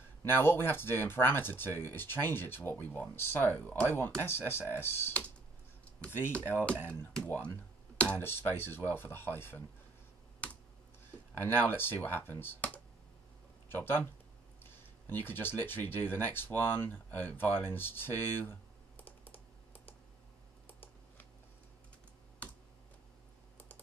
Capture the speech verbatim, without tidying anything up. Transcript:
Now what we have to do in parameter two is change it to what we want. So I want S S S V L N one and a space as well for the hyphen. And now let's see what happens. Job done. And you could just literally do the next one, uh, violins two.